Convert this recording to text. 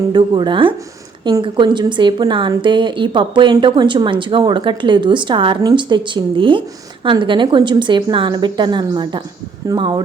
రెండు కూడా. ఇంకా కొంచెం సేపు నానితే ఈ పప్పు ఏంటో కొంచెం మంచిగా ఉడకట్లేదు, స్టార్ నుంచి తెచ్చింది, అందుకనే కొంచెం సేపు నానబెట్టాను అనమాట. మా.